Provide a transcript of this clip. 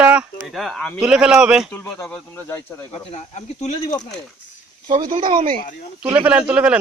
এটা আমি তুলে ফেলা হবে। তুলবো, তারপর তোমরা যা ইচ্ছা তাই করো। আচ্ছা না, আমি কি তুলে দিব আপনাকে? ছবি তুলতাম আমি। তুলে ফেলেন, তুলে ফেলেন।